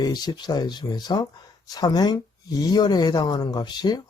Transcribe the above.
A14 중에서 3행 2열에 해당하는 값이.